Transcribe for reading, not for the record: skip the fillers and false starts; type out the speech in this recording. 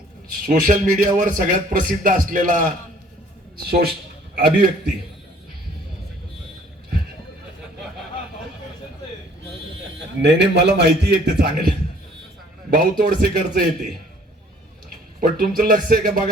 Social मीडियावर सगळ्यात प्रसिद्ध असलेला अभिव्यक्ती. नाही नाही, मला माहिती येते चांगलं, भाऊ तोडसेकरचं येते, पण तुमचं लक्ष आहे का बघा.